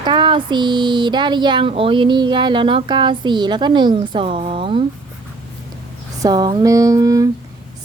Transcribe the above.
94ได้หรือยัง โอ้ยอยู่นี่ได้แล้วเนาะ94แล้วก็12 21